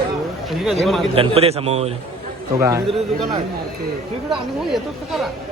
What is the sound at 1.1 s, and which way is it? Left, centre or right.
Speech, centre.